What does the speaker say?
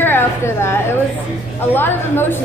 After that, it was a lot of emotion.